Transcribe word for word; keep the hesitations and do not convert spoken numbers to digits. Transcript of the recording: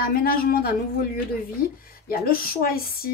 Aménagement d'un nouveau lieu de vie. Il y a le choix ici.